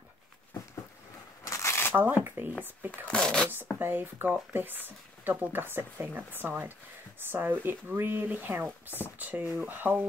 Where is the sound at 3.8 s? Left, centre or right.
Right.